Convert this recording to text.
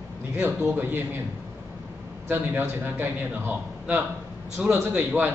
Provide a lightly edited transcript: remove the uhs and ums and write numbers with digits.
你可以有多个页面，这样你了解那个概念了哈。那除了这个以外。